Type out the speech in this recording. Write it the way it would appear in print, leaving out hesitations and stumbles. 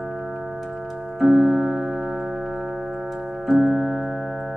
(no speech)